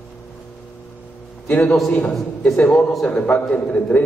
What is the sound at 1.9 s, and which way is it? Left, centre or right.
A man's voice, left.